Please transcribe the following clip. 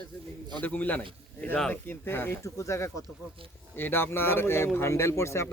আমাদের কুমিল্লা নাই। এটা কিনতে এইটুকু জায়গা কত পড়বে? এটা আপনার ভান্ডেল পড়ছে।